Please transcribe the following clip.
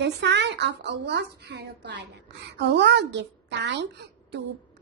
The sign of Allah subhanahu wa ta'ala. Allah gives time to